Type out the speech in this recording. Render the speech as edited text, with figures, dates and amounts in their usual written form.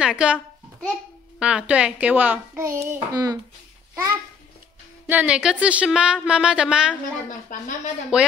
哪个？啊，对，给我。嗯。那哪个字是妈？妈妈的妈。妈妈的妈，把妈妈的。我要。